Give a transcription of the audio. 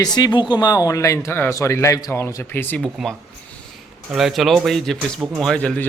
ફેસબુકમાં online, sorry, live થવાનું છે ફેસબુકમાં. એટલે ચલો ભાઈ, જે ફેસબુકમાં હોય જલ્દી.